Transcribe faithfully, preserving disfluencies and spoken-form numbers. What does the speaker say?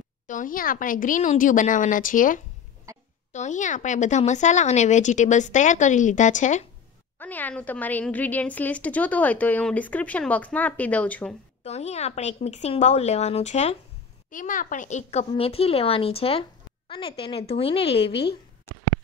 તો અહીંયા આપણે ગ્રીન ઊંધિયું બનાવવાના છીએ. તો અહીંયા આપણે બધા મસાલા અને વેજીટેબલ્સ તૈયાર કરી લીધા છે અને આનું તમારે ઇન્ગ્રીડિયન્ટ્સ લિસ્ટ જોતું હોય તો એ હું ડિસ્ક્રિપ્શન બોક્સમાં આપી દઉં છું. તો અહીંયા આપણે એક મિક્સિંગ બાઉલ લેવાનું છે. તેમાં આપણે એક કપ મેથી લેવાની છે અને તેને ધોઈને લેવી.